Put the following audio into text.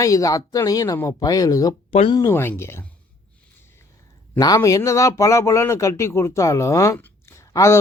இது அத்தனையும் நம்ம பயலுக பண்ணுவாங்க. நாம் என்னதான் பல பலன்னு கட்டி கொடுத்தாலும் அதை.